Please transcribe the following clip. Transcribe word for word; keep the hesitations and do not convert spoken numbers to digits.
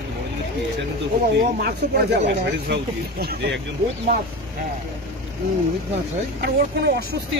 এটা কিন্তু ও মাস্কও পরেছে। অ্যাডভার্টাইজ হওয়া উচিত যে একজন উইথ মাস্ক। আর ওর কোনো অস্বস্তি।